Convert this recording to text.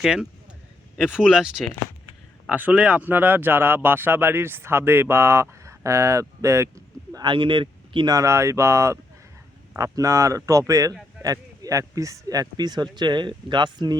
দেখেন এ ফুল আসছে। আসলে আপনারা যারা বাসা বাড়ির ছাদে বা আঙিনের কিনারায় বা আপনার টপের এক পিস হচ্ছে গাছ নিয়ে।